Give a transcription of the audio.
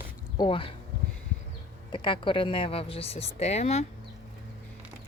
О, така коренева вже система.